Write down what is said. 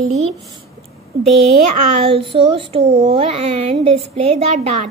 They also store and display the data.